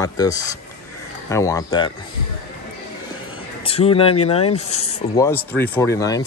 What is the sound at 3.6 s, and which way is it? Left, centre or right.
Speech, centre.